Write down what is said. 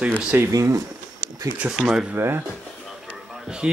Receiving picture from over there.